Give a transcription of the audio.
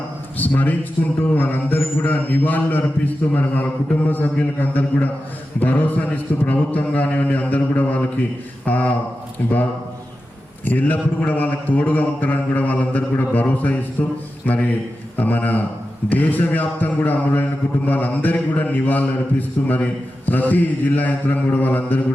స్మరించుకుంటూ వాళ్ళందరికీ కూడా నివాళులు అర్పిస్తూ మరి వాళ్ళ కుటుంబ సభ్యులకు అందరు కూడా భరోసానిస్తూ ప్రభుత్వం కానివ్వండి అందరూ కూడా వాళ్ళకి ఎల్లప్పుడూ కూడా వాళ్ళకి తోడుగా ఉంటారని కూడా వాళ్ళందరూ కూడా భరోసా ఇస్తూ మరి మన దేశవ్యాప్తం కూడా అమరులైన కుటుంబాలందరికీ కూడా నివాళులు అర్పిస్తూ మరి ప్రతి జిల్లా యంత్రం కూడా వాళ్ళందరూ కూడా.